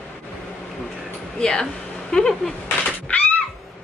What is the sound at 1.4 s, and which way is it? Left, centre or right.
Speech, centre.